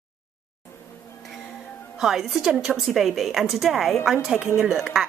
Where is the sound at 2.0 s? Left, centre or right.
Centre.